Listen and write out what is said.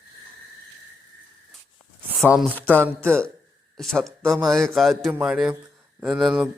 സംസ്ഥാനത്ത് ശക്തമായ കാറ്റും മഴയും നിലനിൽക്കും.